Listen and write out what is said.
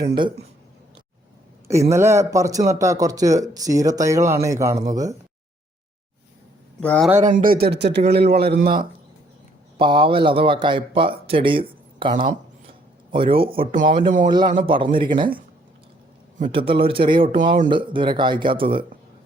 ഉണ്ട്. ഇന്നലെ പറിച്ചു നട്ട കുറച്ച് ചീരത്തൈകളാണ് ഈ കാണുന്നത്. വേറെ രണ്ട് ചെടിച്ചട്ടികളിൽ വളരുന്ന പാവൽ അഥവാ കയ്പ ചെടി കാണാം. ഒരു ഒട്ടുമാവിന്റെ മുകളിലാണ് പടർന്നിരിക്കണേ. മുറ്റത്തുള്ള ഒരു ചെറിയ ഒട്ടുമാവുണ്ട് ഇതുവരെ കായ്ക്കാത്തത്.